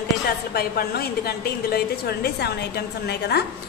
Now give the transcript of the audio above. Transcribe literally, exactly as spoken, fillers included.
అయితే అసలు భయపడను, ఎందుకంటే ఇందులో అయితే చూడండి సెవెన్ ఐటమ్స్ ఉన్నాయి కదా.